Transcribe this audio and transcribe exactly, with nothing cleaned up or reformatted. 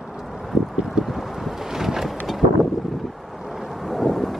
(no speech)